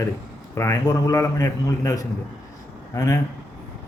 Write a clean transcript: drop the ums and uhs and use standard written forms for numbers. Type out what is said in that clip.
പ്രായം കുറവുള്ള ആളെ മണിയേട്ടൻ വിളിക്കേണ്ട ആവശ്യമില്ല. അങ്ങനെ.